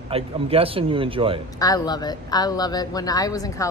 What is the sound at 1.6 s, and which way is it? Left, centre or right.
A woman's voice, centre.